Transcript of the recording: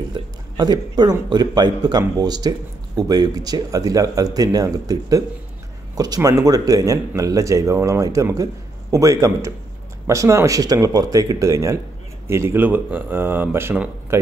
അതെപ്പോഴും ഒരു pipe compost ഉപയോഗിച്ച് അതിനകത്തിട്ട് കുറച്ച് മണ്ണും കൂടെ ഇട്ട് കഴിഞ്ഞാൽ നല്ല ജൈവവളമായിട്ട് നമുക്ക് ഉപയോഗിക്കാൻ പറ്റും. ഭക്ഷണാവശിഷ്ടങ്ങൾ പുറത്തേക്ക് ഇട്ട് കഴിഞ്ഞാൽ എലികൾ ഭക്ഷണം.